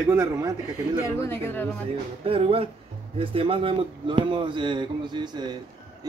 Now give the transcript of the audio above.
Alguna romántica, que Y alguna que otra romántica. Pero igual, más lo hemos, ¿cómo se dice?